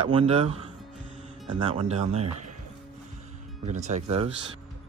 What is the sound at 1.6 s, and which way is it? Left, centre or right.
Speech, centre.